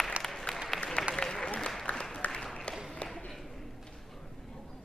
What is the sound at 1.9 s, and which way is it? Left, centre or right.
Applause, left.